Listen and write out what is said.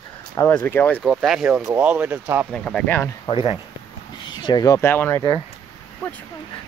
Otherwise, we could always go up that hill and go all the way to the top and then come back down. What do you think? Sure. Should we go up that one right there? Which one?